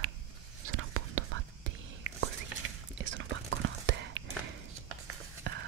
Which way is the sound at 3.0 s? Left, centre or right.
Right.